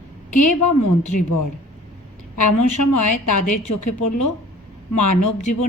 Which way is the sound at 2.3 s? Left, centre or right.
Left.